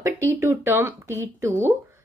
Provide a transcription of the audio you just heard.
அப்போ T2 term T2.